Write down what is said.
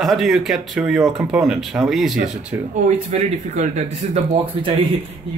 How do you get to your components? How easy is it to? Oh, it's very difficult. This is the box which I